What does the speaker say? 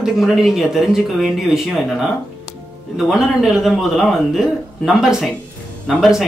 இதுக்கு முன்னாடி நீங்கள் தெரிஞ்சுக்க வேண்டிய விஷயம் என்னன்னா, இந்த 1 2 எழுதும் போதெல்லாம் வந்து நம்பர் சைன்.